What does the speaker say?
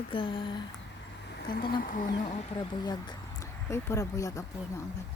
Ganda ng puno, oh, para buyag. Uy, para buyag ang puno. Ang ganda.